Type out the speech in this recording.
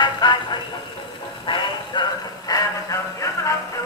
By three.